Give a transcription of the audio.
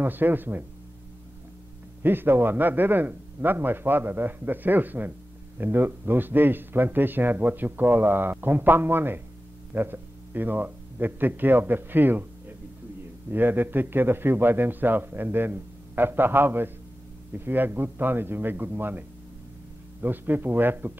A salesman. He's the one, not my father, the salesman. In those days, plantation had what you call compound money. That's, you know, they take care of the field. Every 2 years. Yeah, they take care of the field by themselves. And then after harvest, if you have good tonnage, you make good money. Those people will have to